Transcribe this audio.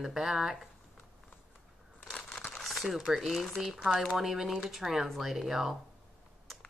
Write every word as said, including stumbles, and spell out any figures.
The back. Super easy. Probably won't even need to translate it, y'all.